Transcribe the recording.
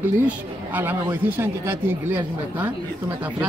English, αλλά με βοηθήσαν και κάτι Εγγλέζοι μετά, το μεταφράσαν.